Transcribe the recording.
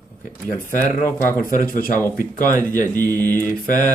Ok, via il ferro. Qua col ferro ci facciamo piccone di ferro.